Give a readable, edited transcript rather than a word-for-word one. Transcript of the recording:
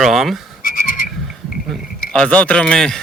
А завтра ми.